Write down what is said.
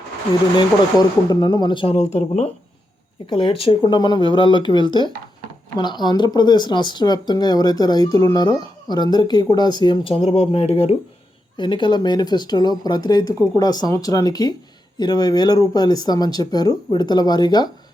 మీరు నేను కూడా కోరుకుంటున్నాను మన ఛానల్ తరపున. ఇక లేట్ చేయకుండా మనం వివరాల్లోకి వెళ్తే, మన ఆంధ్రప్రదేశ్ రాష్ట్ర వ్యాప్తంగా ఎవరైతే రైతులు ఉన్నారో వారందరికీ కూడా సీఎం చంద్రబాబు నాయుడు గారు ఎన్నికల మేనిఫెస్టోలో ప్రతి రైతుకు కూడా సంవత్సరానికి 20,000 రూపాయలు ఇస్తామని చెప్పారు విడతల వారీగా.